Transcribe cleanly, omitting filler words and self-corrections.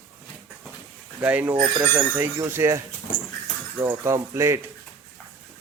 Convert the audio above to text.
ગાયનું ઓપરેશન થઈ ગયું છે, જો કમ્પ્લીટ.